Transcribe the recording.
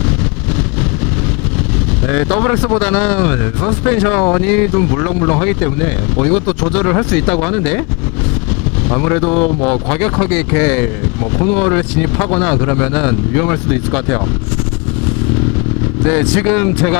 네, WX보다는 서스펜션이 좀 물렁물렁하기 때문에 뭐 이것도 조절을 할 수 있다고 하는데, 아무래도 뭐 과격하게 이렇게 뭐 코너를 진입하거나 그러면은 위험할 수도 있을 것 같아요. 네, 지금 제가